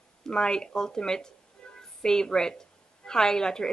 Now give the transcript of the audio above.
My ultimate favorite highlighter.